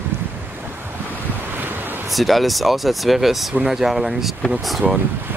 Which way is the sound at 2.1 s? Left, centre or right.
Centre.